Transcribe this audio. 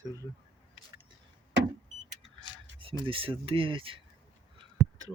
Вже 79.